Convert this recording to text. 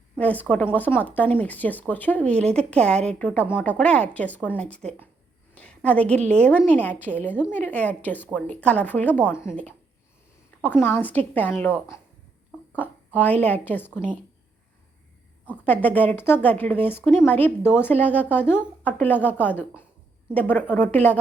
వేసుకోవటం కోసం మొత్తాన్ని మిక్స్ చేసుకోవచ్చు. వీలైతే క్యారెట్, టమోటా కూడా యాడ్ చేసుకోండి నచ్చితే. నా దగ్గర లేవని నేను యాడ్ చేయలేదు, మీరు యాడ్ చేసుకోండి, కలర్ఫుల్గా బాగుంటుంది. ఒక నాన్ స్టిక్ ప్యాన్లో ఒక ఆయిల్ యాడ్ చేసుకుని ఒక పెద్ద గరిటతో గరిటెడు వేసుకుని, మరీ దోశలాగా కాదు, అట్టులాగా కాదు, దెబ్బ రొట్టెలాగా.